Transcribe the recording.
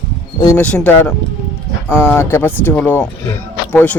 এই মেশিনটার ক্যাপাসিটি হলো 65।